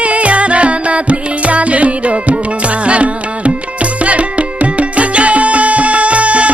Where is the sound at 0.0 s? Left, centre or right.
Right.